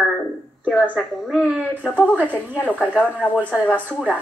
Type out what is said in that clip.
¿Qué vas a comer? Lo poco que tenía lo cargaba en una bolsa de basura.